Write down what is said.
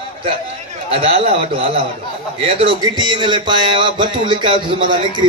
ته ادا الا وڏو الا وڏو. هي ادڙو گٽي ان لاء پائي آيو آ، بٽون لڪايو اٿس متان نڪري.